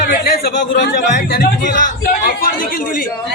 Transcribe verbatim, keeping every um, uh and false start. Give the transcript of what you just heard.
भेटले सभागृहाच्या बाहेर, त्यांनी तुम्हाला ऑफर देखील दिली.